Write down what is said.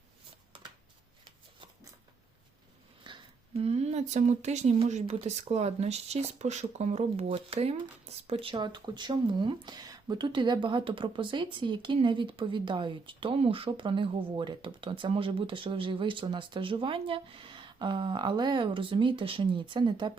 На цьому тижні можуть бути складнощі з пошуком роботи спочатку. Чому? Бо тут йде багато пропозицій, які не відповідають тому, що про них говорять. Тобто це може бути, що ви вже вийшли на стажування, але розумієте, що ні, це не те,